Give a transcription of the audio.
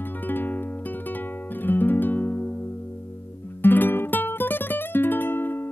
(no speech)